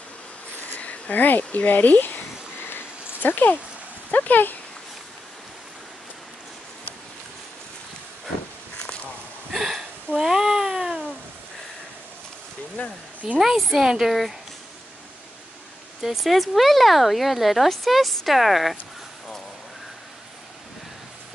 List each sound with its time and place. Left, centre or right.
0.6 s a sound: left
4.1 s speech: left
9.5 s a sound: centre
10.2 s cat: centre
12.8 s speech: left
13.2 s speech: centre
13.8 s speech: centre
16.0 s speech: centre